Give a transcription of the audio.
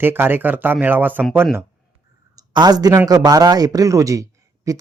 कार्यकर्ता मेळावा संपन्न. आज दिनांक 12 एप्रिल रोजी.